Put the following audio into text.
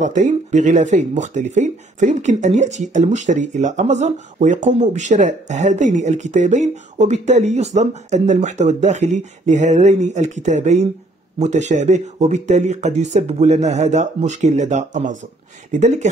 بغلافين مختلفين، فيمكن أن يأتي المشتري إلى أمازون ويقوم بشراء هذين الكتابين، وبالتالي يصدم أن المحتوى الداخلي لهذين الكتابين متشابه، وبالتالي قد يسبب لنا هذا مشكل لدى أمازون. لذلك.